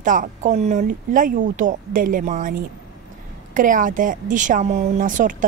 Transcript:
Con l'aiuto delle mani. Create, diciamo, una sorta